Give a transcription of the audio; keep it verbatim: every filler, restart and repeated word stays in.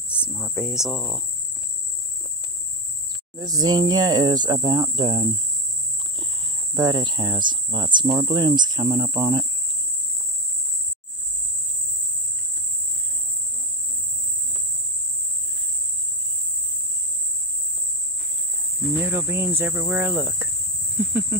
Some more basil. This zinnia is about done, but it has lots more blooms coming up on it. Noodle beans everywhere I look.